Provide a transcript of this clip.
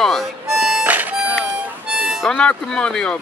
On. Don't knock the money over.